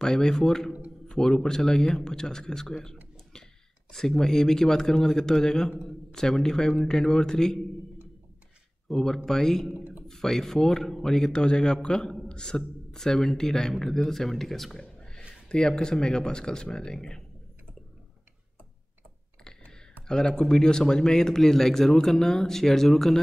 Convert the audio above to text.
Pi by 4, 4 ऊपर चला गया, 50 का square. Sigma AB की बात करूँगा तो कितना हो जाएगा 75 into 10 power 3 over pi 5 4, और ये कितना हो जाएगा आपका 70 डायमीटर दे तो 70 का स्क्वायर। तो ये आपके सब मेगा पास्कल्स में आ जाएंगे। अगर आपको वीडियो समझ में आई है तो प्लीज़ लाइक ज़रूर करना, शेयर ज़रूर करना।